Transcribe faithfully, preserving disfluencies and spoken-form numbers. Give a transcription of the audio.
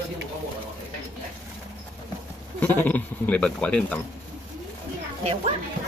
Này bẩn quá lên tắm. Béo quá.